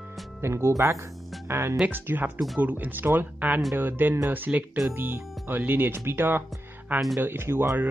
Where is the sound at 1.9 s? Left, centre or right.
Right.